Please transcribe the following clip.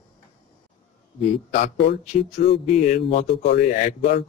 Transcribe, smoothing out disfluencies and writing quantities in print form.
B. তারপর চিত্র B এর মতো করে একবার।